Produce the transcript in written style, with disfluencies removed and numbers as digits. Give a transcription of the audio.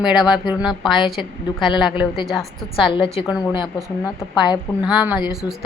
मेळावा फिरून ना पाय असे दुखायला लागले होते. जास्त चाललं चिकनगुन्यापासून ना, तर पाय पुन्हा माझे सुस्त.